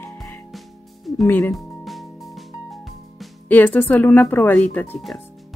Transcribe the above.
Miren. Y esto es solo una probadita, chicas.